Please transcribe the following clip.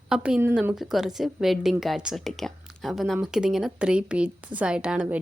അപ്പോൾ ഇന്ന് നമുക്ക് കുറച്ച് വെഡ്ഡിങ് കാർഡ്സ് ഒട്ടിക്കാം. അപ്പോൾ നമുക്കിതിങ്ങനെ 3 പീസസ് ആയിട്ടാണ്.